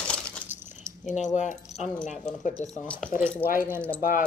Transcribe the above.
You know what? I'm not going to put this on, but it's white in the bottom.